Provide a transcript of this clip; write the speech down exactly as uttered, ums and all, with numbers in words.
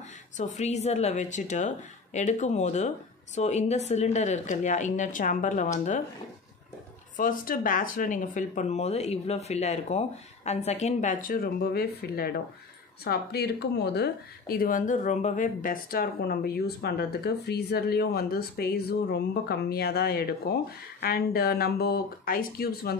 So ஃப்ரீசரில் வச்சுட்டு எடுக்கும் போது ஸோ இந்த சிலிண்டர் இருக்கு இல்லையா, இன்னர் சேம்பரில் வந்து ஃபர்ஸ்ட்டு பேட்சில் நீங்கள் ஃபில் பண்ணும்போது இவ்வளோ ஃபில் ஆகிருக்கும். And second patch ரொம்பவே ஃபில் ஆகிடும். ஸோ அப்படி இருக்கும்போது இது வந்து ரொம்பவே பெஸ்ட்டாக இருக்கும் நம்ம யூஸ் பண்ணுறதுக்கு. ஃப்ரீசர்லேயும் வந்து ஸ்பேஸும் ரொம்ப கம்மியாக தான் எடுக்கும். அண்டு நம்ம ஐஸ் க்யூப்ஸ் வந்து.